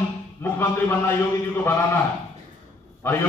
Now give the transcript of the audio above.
मुख्यमंत्री बनना, योगी जी को बनाना है। और।